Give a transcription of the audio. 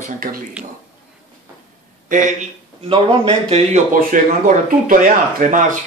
San Carlino. E normalmente io posseggo ancora tutte le altre maschere.